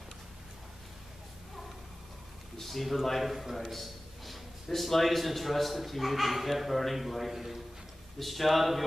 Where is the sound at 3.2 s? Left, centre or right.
Centre.